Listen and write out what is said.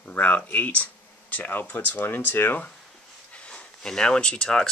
Route 8 to outputs 1 and 2. And now when she talks,